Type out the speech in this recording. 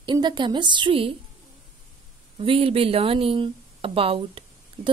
In the chemistry, we will be learning about the